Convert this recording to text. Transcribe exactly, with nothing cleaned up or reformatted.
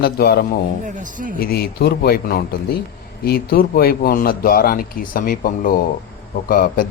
ద్వారము ఇది తూర్పు వైపున ఉంటుంది. ఈ తూర్పు వైపు ఉన్న ద్వారానికి సమీపంలో ఒక పెద్ద.